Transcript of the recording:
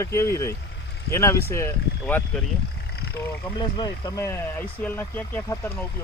કેવી રહી એના વિશે વાત કરીએ. તો કમલેશભાઈ, તમે આઈસીએલના કયા કયા ખાતરનો ઉપયોગ